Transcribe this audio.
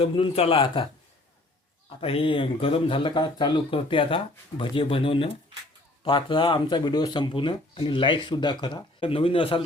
समजून चला आता. आता हे गरम झालं का चालू करते आता भजे बनवणं. पाहत राहा आमचा व्हिडिओ संपूर्ण आणि लाईकसुद्धा करा. नवीन असाल.